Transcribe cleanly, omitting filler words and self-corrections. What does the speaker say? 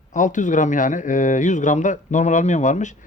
600 gram yani 100 gram da normal alüminyum varmış.